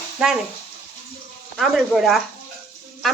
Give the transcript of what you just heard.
ನಾನೇ ಆಮ್ಲೆಟ್ ಬೋಡ.